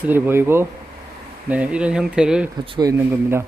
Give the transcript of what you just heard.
들이 보이고, 네, 이런 형태를 갖추고 있는 겁니다.